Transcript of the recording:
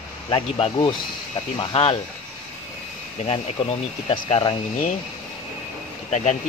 Lagi bagus, tapi mahal. Dengan ekonomi kita sekarang ini, kita ganti.